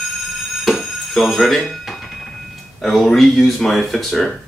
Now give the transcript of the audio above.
Film's ready. I will reuse my fixer.